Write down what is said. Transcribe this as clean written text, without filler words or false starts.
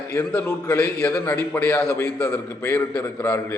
எந்த நூற்களை எதன் அடிப்படையாக வைத்து அதற்கு பெயரிட்டிருக்கிறார்கள்?